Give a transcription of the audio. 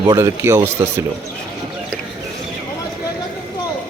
বর্ডারের কী অবস্থা ছিল।